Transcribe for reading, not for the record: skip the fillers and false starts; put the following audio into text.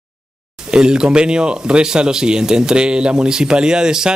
El convenio reza lo siguiente: entre la Municipalidad de Salta